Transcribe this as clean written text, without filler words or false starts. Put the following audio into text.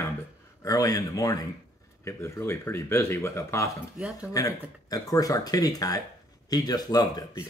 But early in the morning, it was really pretty busy with opossums. You have to look at the... Of course, our kitty cat, he just loved it.